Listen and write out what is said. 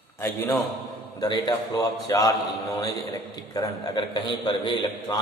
As you know, the rate of flow of charge is known as electric current. अगर कहीं पर भी electron